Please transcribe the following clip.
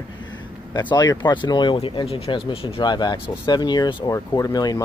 That's all your parts and oil with your engine, transmission, drive axle. 7 years or a quarter million miles.